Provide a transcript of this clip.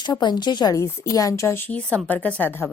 45 यांच्याशी संपर्क साधावा.